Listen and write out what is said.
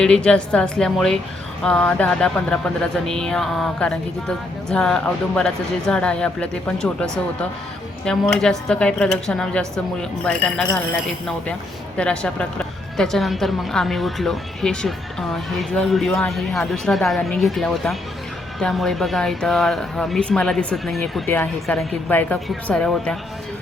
Ladies जास्त असल्यामुळे 10-10, 15-15 जणी, कारण की तिथं औदुंबराचं जे झाड आहे आपलं ते पण छोटंसं होतं, त्यामुळे जास्त काही प्रदक्षिणा जास्त बायकांना घालण्यात येत नव्हत्या. तर अशा प्रकार त्याच्यानंतर मग आम्ही उठलो. हे जो व्हिडिओ आहे हा दुसरा दादांनी घेतला होता, त्यामुळे बघा इथं मीच मला दिसत नाही आहे कुठे आहे, कारण की बायका खूप साऱ्या होत्या.